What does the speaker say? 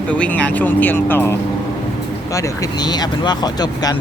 ไปวิ่งงานช่วงเที่ยงต่อ ก็เดี๋ยวคลิปนี้เอาเป็นว่าขอจบกัน